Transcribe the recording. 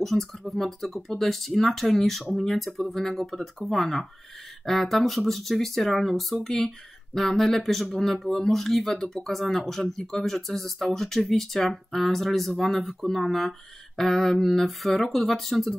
Urząd Skarbowy ma do tego podejść inaczej niż ominięcie podwójnego opodatkowania. Tam muszą być rzeczywiście realne usługi. Najlepiej, żeby one były możliwe do pokazania urzędnikowi, że coś zostało rzeczywiście zrealizowane, wykonane. W roku 2020